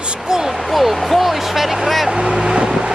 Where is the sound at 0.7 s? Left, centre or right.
Centre.